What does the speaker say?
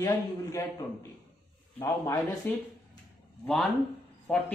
Here you will get 20. Now minus it, 140.